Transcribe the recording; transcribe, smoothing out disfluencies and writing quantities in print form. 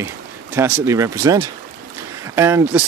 Tacitly represent. And this